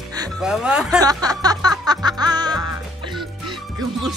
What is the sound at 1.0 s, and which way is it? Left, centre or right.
Speech, centre.